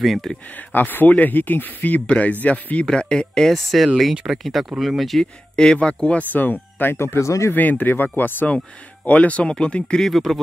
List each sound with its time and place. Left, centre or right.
0.0 s speech: centre
0.6 s speech: left
2.9 s speech: centre
5.2 s speech: centre
6.3 s speech: left
7.0 s speech: left
7.5 s speech: left
9.0 s speech: left
10.1 s speech: centre